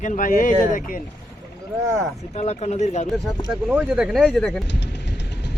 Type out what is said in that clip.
দেখেন ভাই, এই যে দেখেন বন্ধুরা, শীতলক্ষ্যা নদীর গাড়ি। সাথে থাকুন। ওই যে দেখেন, এই যে দেখেন।